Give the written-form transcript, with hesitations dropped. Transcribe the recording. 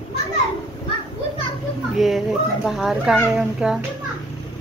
ये देखना बाहर का है उनका।